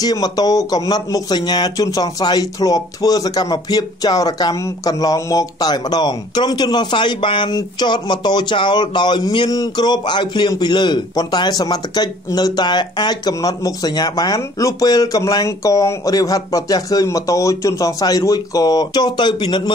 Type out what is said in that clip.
ជាម៉ូតូកំណត់មុខសញ្ញាជនសង្ស័យធ្លាប់ធ្វើសកម្មភាពចោរកម្មកន្លងមកតែម្ដង។ ក្រុមជនសង្ស័យបានចតម៉ូតូចោលដោយមានគ្របអាវភ្លៀងពីលើ ប៉ុន្តែសមត្ថកិច្ចនៅតែអាចកំណត់មុខសញ្ញាបាន។ លុះពេលកម្លាំងកងរាជអាវុធហត្ថប្រទះឃើញម៉ូតូជនសង្ស័យរួច ក៏ចុះទៅពិនិត្យ។